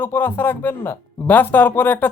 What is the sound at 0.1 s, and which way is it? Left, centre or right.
Speech, left.